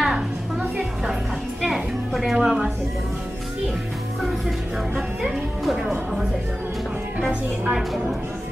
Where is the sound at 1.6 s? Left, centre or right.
Centre.